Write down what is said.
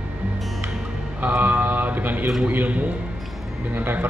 Dengan ilmu-ilmu, dengan.